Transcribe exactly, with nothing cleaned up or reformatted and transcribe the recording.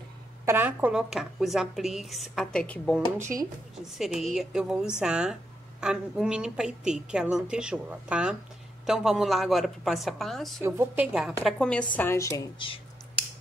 Pra colocar os apliques, a Tekbond de sereia, eu vou usar a, o mini paetê, que é a lantejoula, tá? Então, vamos lá agora pro passo a passo. Eu vou pegar, pra começar, gente,